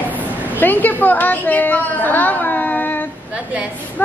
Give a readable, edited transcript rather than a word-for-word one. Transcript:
Thank you po, ate. Thank you po. Salamat. God bless.